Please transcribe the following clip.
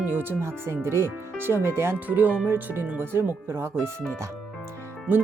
요즘 학생들이 시험에 대한 두려움을 줄이는 것을 목표로 하고 있습니다.